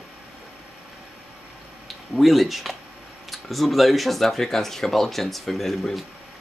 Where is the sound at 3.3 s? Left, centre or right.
Centre.